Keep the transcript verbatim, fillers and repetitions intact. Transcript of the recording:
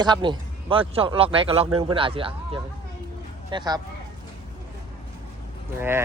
ครับนี่บ่ช่องล็อกไหนกับล็อกหนึ่งเพิ่นอาจจะเก็บ ใช่ครับ แหม